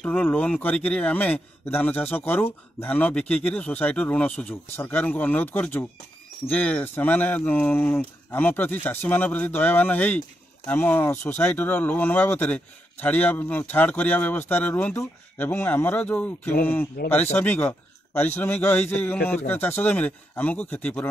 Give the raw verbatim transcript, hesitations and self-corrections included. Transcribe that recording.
Loan କରିକିରି ଆମେ ଧାନ ଚାଷ କରୁ, ଧାନ ବିକିକିରି ସୋସାଇଟିରୁ ଋଣ ସୁଝୁ। ସରକାରଙ୍କୁ ଅନୁରୋଧ କରୁଛୁ ଯେ ସେମାନେ ଆମ ପ୍ରତି, ଚାଷୀମାନଙ୍କ ପ୍ରତି ଦୟାବାନ ହେଇ ଆମ ସୋସାଇଟିର ଲୋନ୍ ବାବଦରେ ଛାଡ଼ିବା ଛାଡ଼ କରିବା ବ୍ୟବସ୍ଥାରେ ରୁହନ୍ତୁ ଏବଂ ଆମର ଯେଉଁ ପାରିଶ୍ରମିକ ପାରିଶ୍ରମିକ ହେଇଛି ଚାଷ ଜମିରେ ଆମକୁ କ୍ଷତିପୂରଣ।